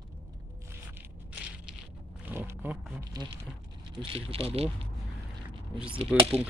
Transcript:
O. Już coś wypadło. Już zdobyły punkt.